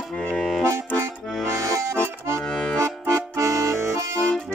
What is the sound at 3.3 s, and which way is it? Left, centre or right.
Music, right.